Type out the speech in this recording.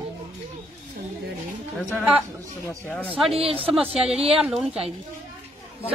साढ़ी समस्या जेह्ड़ी ऐ हल होनी चाहिदी।